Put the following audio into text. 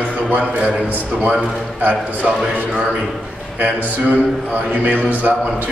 With the one bed, and it's the one at the Salvation Army. And soon you may lose that one too.